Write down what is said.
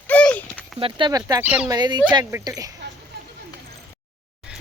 ಬರ್ತಾ ಬರ್ತಾ ಅಕ್ಕನ ಮನೆ ರೀಚ್ ಆಗಿಬಿಟ್ವಿ.